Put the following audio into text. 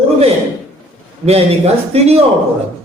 করবেন বেআইনি কাজ, তিনিও অপরাধী।